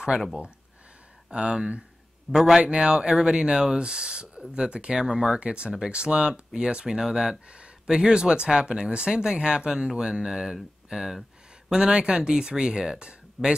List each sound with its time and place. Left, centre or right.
1.3 s speech: right
2.3 s speech: centre
2.6 s speech: right
6.9 s speech: centre
7.4 s speech: right
11.9 s speech: right